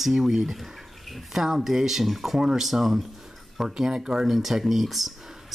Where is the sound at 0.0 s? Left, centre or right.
Centre.